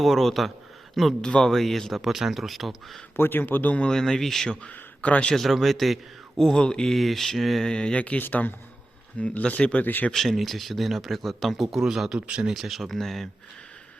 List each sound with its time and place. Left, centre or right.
0.0 s speech: centre
1.2 s speech: centre
3.2 s speech: left
3.9 s speech: centre
4.7 s speech: left
5.3 s speech: centre
6.9 s speech: centre
7.6 s speech: centre
8.2 s speech: left
9.1 s speech: left
9.8 s speech: left
10.1 s speech: centre
12.5 s speech: centre